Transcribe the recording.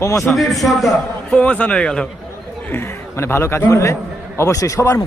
Promotion. Sudip সর্দার। Promotion হয়ে গেল। মানে ভালো কাজ করলে অবশ্যই সবার মুখ।